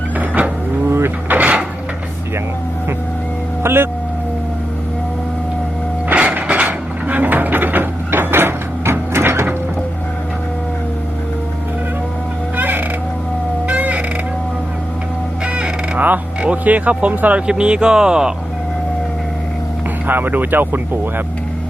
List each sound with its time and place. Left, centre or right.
0.2 s a sound: right
0.9 s vehicle: right
1.3 s wood: right
3.6 s vehicle: right
6.1 s wood: right
12.5 s a sound: right
13.7 s crow: right
15.4 s a sound: right
16.4 s speech: right
17.4 s speech: centre
20.1 s speech: right